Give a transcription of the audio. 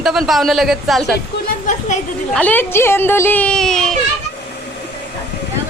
पण पाहुणं लगेच चालतात. कुणाच बसलाय. आले चेंदुली.